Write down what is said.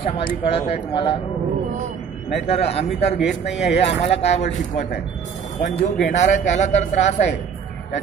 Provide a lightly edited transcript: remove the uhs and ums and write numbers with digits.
माझी कळत आहे तुम्हाला? नाहीतर आम्ही तर घेत नाही आहे, हे आम्हाला काय वर शिकवत आहे, पण जो घेणार आहे त्याला तर त्रास आहे.